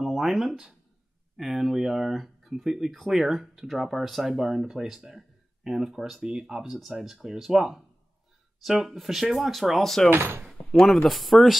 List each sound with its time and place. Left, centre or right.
0.0 s speech: centre
10.1 s speech: right
10.4 s speech: centre